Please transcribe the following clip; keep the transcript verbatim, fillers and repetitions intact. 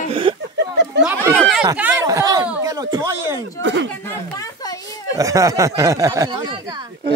No, pero, que lo choyen. Que no alcanzo ahí.